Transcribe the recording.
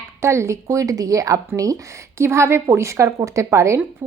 একটা লিকুইড দিয়ে আপনি কিভাবে পরিষ্কার করতে পারেন।